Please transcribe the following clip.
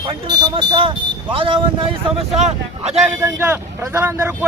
పంటల సమస్య, గోదావరి నది సమస్య, అదేవిధంగా ప్రజలందరూ కూడా.